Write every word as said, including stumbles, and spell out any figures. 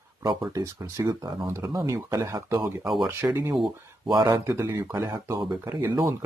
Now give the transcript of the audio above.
ಪ್ರಾಪರ್ಟೀಸ್ಗಳು ಸಿಗುತ್ತಾ ಅನ್ನೋದ್ರನ್ನ ನೀವು ಕಲೆ ಹಾಕ್ತಾ ಹೋಗಿ. ಆ ವರ್ಷ ಇಡೀ ನೀವು ವಾರಾಂತ್ಯದಲ್ಲಿ ನೀವು ಕಲೆ ಹಾಕ್ತಾ ಹೋಗ್ಬೇಕಾದ್ರೆ ಎಲ್ಲೋ ಒಂದ್.